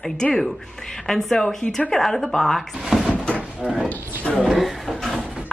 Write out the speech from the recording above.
I do. And so he took it out of the box. All right, so.